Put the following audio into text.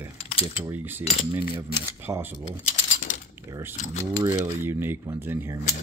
Get to where you can see as many of them as possible. There are some really unique ones in here, man.